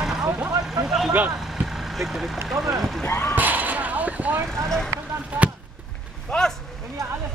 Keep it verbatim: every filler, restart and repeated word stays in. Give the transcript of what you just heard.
Egal. Ausräumt alles, könnt dann fahren. Was? Wenn ihr alles